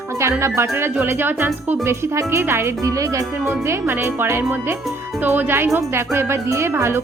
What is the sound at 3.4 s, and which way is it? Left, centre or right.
Speech, right.